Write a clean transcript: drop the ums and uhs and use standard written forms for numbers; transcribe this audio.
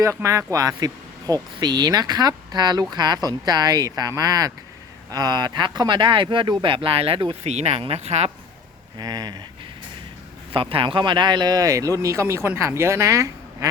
ลือกมากกว่า 16 สีนะครับ ถ้าลูกค้าสนใจสามารถ ทักเข้ามาได้เพื่อดูแบบลายและดูสีหนังนะครับ สอบถามเข้ามาได้เลย รุ่นนี้ก็มีคนถามเยอะนะ